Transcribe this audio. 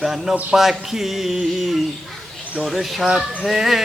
প্রাণ পাখি তোর সাথে।